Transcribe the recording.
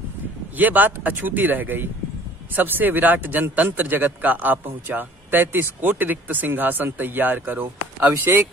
ये बात अछूती रह गई। सबसे विराट जनतंत्र जगत का आ पहुंचा, 33 कोटि रिक्त सिंहासन तैयार करो, अभिषेक।